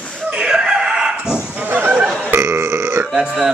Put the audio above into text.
That's them.